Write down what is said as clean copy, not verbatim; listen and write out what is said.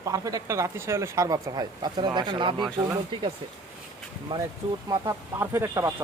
Perfect একটা রাতি সাহেলের সার বাচ্চা ভাই। বাচ্চারা দেখেন নাভি কম্বল ঠিক আছে, মানে চুট মাথা পারফেক্ট একটা বাচ্চা।